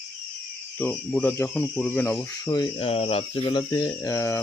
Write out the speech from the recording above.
তো বুডার যখন করবেন অবশ্যই রাত্রিবেলাতে।